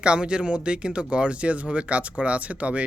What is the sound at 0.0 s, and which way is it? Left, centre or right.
Speech, centre.